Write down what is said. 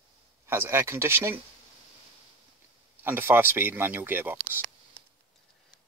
Has air conditioning and a 5-speed manual gearbox.